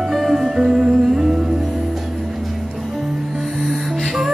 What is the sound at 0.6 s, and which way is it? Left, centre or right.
Music, centre.